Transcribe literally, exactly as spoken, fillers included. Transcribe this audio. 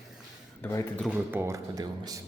Давайте другий поверх подивимось.